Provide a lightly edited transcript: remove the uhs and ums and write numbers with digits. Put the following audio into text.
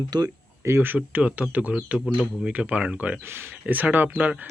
কিন্তু এই ওষুধটি অত্যন্ত গুরুত্বপূর্ণ ভূমিকা পালন করে। এছাড়া আপনার।